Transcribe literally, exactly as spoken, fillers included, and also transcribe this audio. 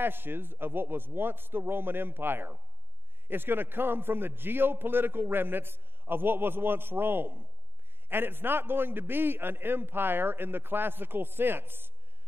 Ashes of what was once the Roman Empire. It's going to come from the geopolitical remnants of what was once Rome. And it's not going to be an empire in the classical sense.